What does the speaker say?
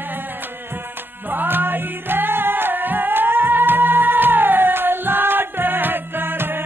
भाई रे लाड करे।